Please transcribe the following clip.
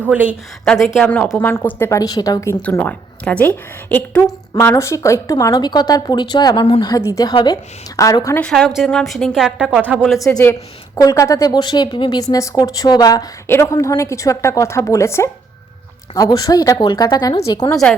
হলেই তাদেরকে আমরা অপমান করতে পারি সেটাও কিন্তু নয়। কাজেই একটু মানবিকতার পরিচয় আমার মনে হয় দিতে হবে। আর ওখানে সায়ক দেখলাম সেদিনকে একটা কথা বলেছে যে কলকাতাতে বসে তুমি বিজনেস করছো বা এরকম ধরনের কিছু একটা কথা বলেছে। অবশ্যই এটা কলকাতা কেন, যে কোনো জায়গা।